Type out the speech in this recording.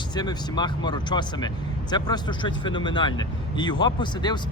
Цими всіма хмарочосами. Це просто щось феноменальне. І його посадив.